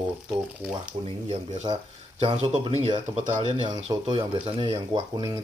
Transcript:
Soto kuah kuning yang biasa, jangan soto bening ya, tempat kalian yang soto yang biasanya yang kuah kuning.